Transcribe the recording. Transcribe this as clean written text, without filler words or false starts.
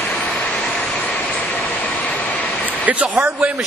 It's a Hardway